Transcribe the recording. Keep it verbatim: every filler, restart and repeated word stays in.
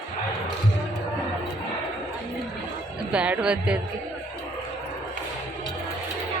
ಬ್ಯಾಡವಂತೆ ಅದಕ್ಕೆ.